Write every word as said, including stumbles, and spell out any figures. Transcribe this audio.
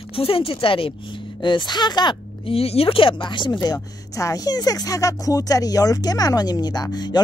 구 센티미터짜리 사각 이렇게 하시면 돼요. 자, 흰색 사각 구 호짜리 열 개 만 원입니다.